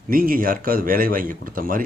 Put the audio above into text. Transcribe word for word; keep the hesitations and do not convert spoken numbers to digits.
நீங்கள் யாருக்காவது வேலை வாங்கி கொடுத்த மாதிரி.